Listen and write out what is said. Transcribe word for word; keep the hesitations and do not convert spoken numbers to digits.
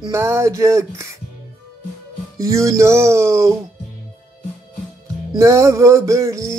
Magic, you know. Never believe.